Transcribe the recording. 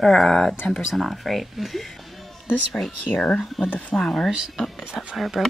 Or 10% off, right? Mm-hmm. This right here with the flowers. Oh, is that flower broke?